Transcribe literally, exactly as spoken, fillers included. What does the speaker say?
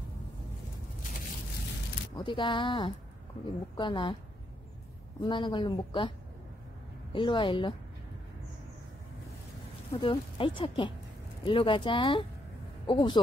어디가? 거기 못 가나. 엄마는 걸로 못 가. 일로 와, 일로. 호두, 아이 착해. 일로 가자. 오고 무서워.